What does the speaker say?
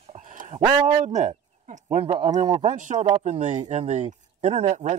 Well, I'll admit, when Brent showed up in the internet